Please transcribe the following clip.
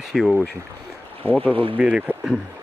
Красиво очень. Вот этот берег.